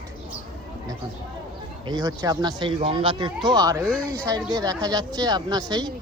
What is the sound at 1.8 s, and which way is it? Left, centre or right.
Speech, centre.